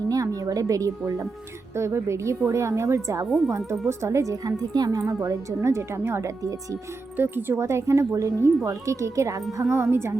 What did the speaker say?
আমি এবারে বেরিয়ে পড়লাম। তো এবার বেরিয়ে পড়ে আমি আবার যাব গন্তব্যস্থলে, যেখান থেকে আমি আমার বরের জন্য যেটা আমি অর্ডার দিয়েছি। তো কিছু কথা এখানে বলে নিই, বরকে কে কে রাগ ভাঙাও আমি জানি।